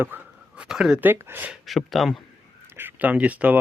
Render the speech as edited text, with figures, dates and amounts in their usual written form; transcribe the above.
Вперетик, щоб там діставав.